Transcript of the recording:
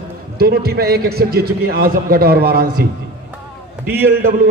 दोनों टीमें एक एक सेट जीत चुकी हैं, आजमगढ़ और वाराणसी। DLW।